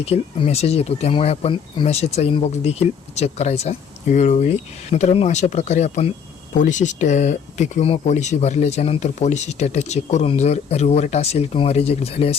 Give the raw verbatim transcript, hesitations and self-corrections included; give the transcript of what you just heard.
देखील मेसेज येतो. त्यामुळे आपण मेसेजचा इनबॉक्स देखील चेक करायचा वेळोवेळी. मित्रांनो, अशा प्रकारे आपण पॉलिसी स्टॅ पीक विमा पॉलिसी भरल्याच्या नंतर policy status check करून जर रिव्हर्ट असेल किंवा रिजेक्ट झाले असेल.